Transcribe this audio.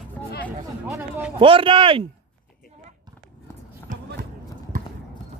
4-9.